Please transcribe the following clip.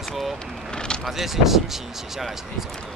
说，把这些心情写下来，写成一首歌。